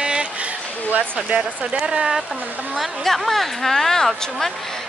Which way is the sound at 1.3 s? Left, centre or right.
Right.